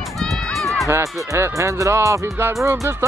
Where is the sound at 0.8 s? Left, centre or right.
Right.